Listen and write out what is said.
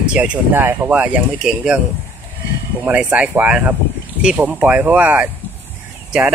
เฉียวชนได้ เพราะว่ายังไม่เก่งเรื่อง พวงมาลัยซ้ายขวานะครับ ที่ผมปล่อยเพราะว่า จะ